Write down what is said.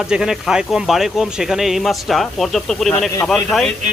যেখানে খায় কম বাড়ে কম, সেখানে এই মাছটা পর্যাপ্ত পরিমাণে খাবার খায়।